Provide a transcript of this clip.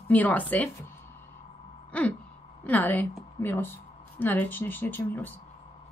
Miroase. N-are miros. N-are cine știe ce miros.